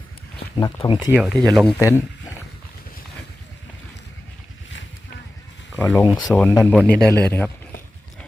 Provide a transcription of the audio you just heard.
นักท่องเที่ยวที่จะลงเต็นท์ ก็ลงโซนด้านบนนี้ได้เลยนะครับ